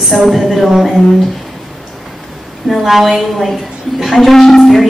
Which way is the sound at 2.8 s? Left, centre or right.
Centre.